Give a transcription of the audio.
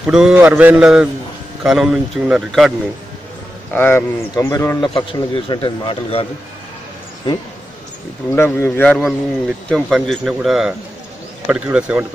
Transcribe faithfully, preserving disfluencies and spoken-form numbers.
ఇప్పుడు అరవై ఏళ్ళ కాలం నుంచి ఉన్న రికార్డును ఆ తొంభై రోజుల పక్షంలో చేసినట్టే అది మాటలు కాదు. ఇప్పుడున్న విఆర్ఓలు నిత్యం పనిచేసినా కూడా ఇప్పటికీ కూడా సెవెంటీ.